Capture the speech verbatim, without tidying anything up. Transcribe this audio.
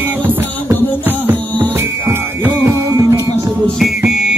Abasangwa mu ngaha yoho nimufashe gushima.